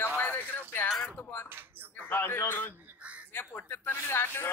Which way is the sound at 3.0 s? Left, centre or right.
Right.